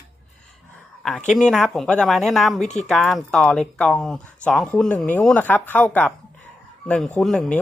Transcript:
คลิปนี้นะครับผมก็จะมาแนะนำวิธีการต่อเหล็กกล่อง2คูณ1นิ้วนะครับเข้ากับ1คูณ1นิ้ว